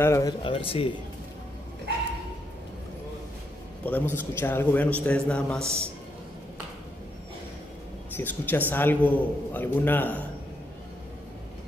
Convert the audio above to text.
A ver si podemos escuchar algo. Vean ustedes nada más. Si escuchas algo, alguna.